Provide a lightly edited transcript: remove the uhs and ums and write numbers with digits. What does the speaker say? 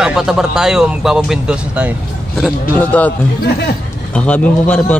Patabar tayo, magpapabintos na tayo. Ano to? Akabi mo pa pare.